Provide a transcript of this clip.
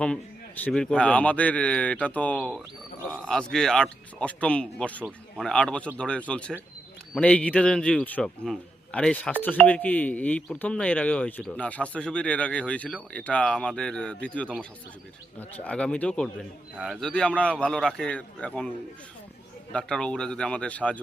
শিবির হ্যাঁ, করবেন? আমাদের এটা তো আজকে অষ্টম বছর, মানে 8 বছর ধরে চলছে। মানে এই গীতা জয়ন্তী উৎসব। হুম। আর এই স্বাস্থ্য শিবির কি এই প্রথম না এর আগে হয়েছিল? না, স্বাস্থ্য শিবির এর আগে হয়েছিল, এটা আমাদের দ্বিতীয়তম স্বাস্থ্য শিবির। আচ্ছা, আগামীতেও করবেন? হ্যাঁ, যদি আমরা ভালো রাখে, এখন ডাক্তারবাবুরা যদি আমাদের সাহায্য।